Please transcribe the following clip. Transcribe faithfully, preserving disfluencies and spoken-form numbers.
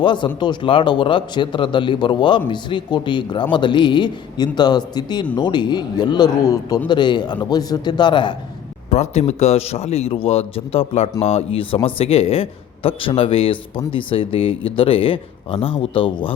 ಸಂತೋಷ್ ಲಾಡ್ ಅವರ ಕ್ಷೇತ್ರದಲ್ಲಿ ಬರುವ ಮಿಶ್ರಿಕೋಟಿ ಗ್ರಾಮದಲ್ಲಿ ಇಂತಹ ಸ್ಥಿತಿ ನೋಡಿ ಎಲ್ಲರೂ ತೊಂದರೆ ಅನುಭವಿಸುತ್ತಿದ್ದಾರೆ. ಪ್ರಾಥಮಿಕ ಶಾಲೆ ಇರುವ ಜನತಾ ಪ್ಲಾಟ್ನ ಈ ಸಮಸ್ಯೆಗೆ ತಕ್ಷಣವೇ ಸ್ಪಂದಿಸದೇ ಇದ್ದರೆ ಅನಾಹುತವಾಗುತ್ತದೆ.